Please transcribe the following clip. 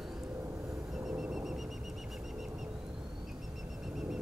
(no speech)